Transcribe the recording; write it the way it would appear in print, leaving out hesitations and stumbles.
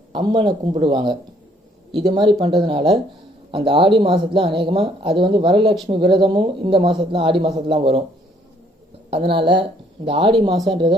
அம்மனை கும்பிடுவாங்க. இது மாதிரி பண்ணுறதுனால அந்த ஆடி மாதத்தில் அநேகமாக அது வந்து வரலட்சுமி விரதமும் இந்த மாதத்துல ஆடி மாதத்துலாம் வரும். அதனால் இந்த ஆடி மாதன்றது.